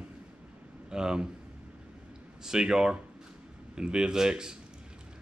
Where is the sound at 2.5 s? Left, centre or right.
Centre.